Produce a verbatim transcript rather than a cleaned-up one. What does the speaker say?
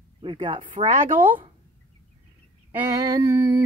We've got Fraggle and